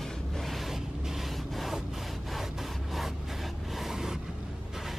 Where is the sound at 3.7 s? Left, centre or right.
Centre.